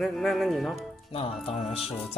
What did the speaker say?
那你呢？那当然是。